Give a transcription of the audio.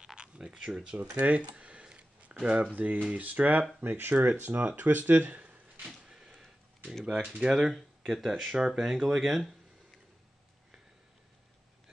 Make sure it's okay. Grab the strap, make sure it's not twisted. Bring it back together, get that sharp angle again.